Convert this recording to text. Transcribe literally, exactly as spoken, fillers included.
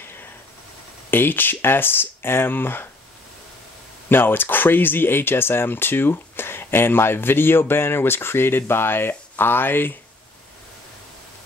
H S M, no, it's Crazy H S M two, and my video banner was created by I.